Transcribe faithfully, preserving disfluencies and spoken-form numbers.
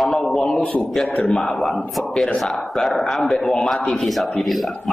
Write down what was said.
Ana wong sugih dermawan, fakir sabar, ambek wong mati fisabilillah.